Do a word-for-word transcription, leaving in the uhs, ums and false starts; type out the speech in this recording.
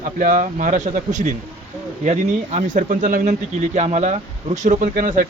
आपल्या महाराष्ट्राचा कृषी दिन या दिनी आम्ही सरपंचांना विनंती केली की आम्हाला वृक्षारोपण करण्यासाठी.